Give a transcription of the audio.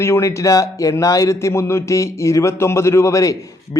യൂണിറ്റിന് 8329 രൂപ വരെ.